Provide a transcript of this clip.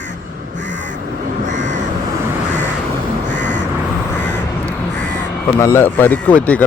അപ്പം നല്ല പരിക്ക് പറ്റി.